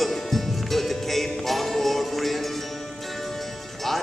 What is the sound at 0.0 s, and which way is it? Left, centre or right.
Music, centre.